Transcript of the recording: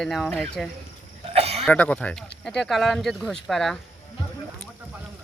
নেওয়া হয়েছে। এটা কোথায়? এটা কালারামজোত ঘোষপাড়া।